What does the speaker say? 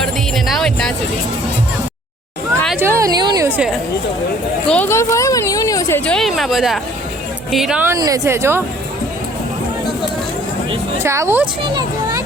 અડધી ને ના હોય ને ત્યાં સુધી. હા, જો ન્યૂ ન્યૂ છે, ગોગલ ફોર ન્યૂ ન્યૂ છે. જો એમાં બધા હિરણ ને છે. જો, જાવું જ.